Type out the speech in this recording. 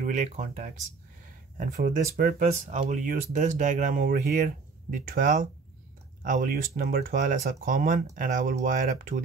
Relay contacts. And for this purpose, I will use this diagram over here, the 12. I will use number 12 as a common, and I will wire up to